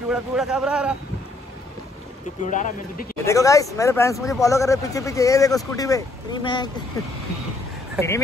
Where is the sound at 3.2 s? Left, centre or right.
Centre.